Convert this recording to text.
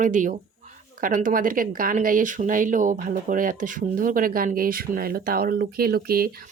দিও, কারণ তোমাদেরকে গান গাইয়ে শোনাইলো ভালো করে, এত সুন্দর করে গান গাইয়ে শোনাইলো, তাও লুকিয়ে লুকিয়ে।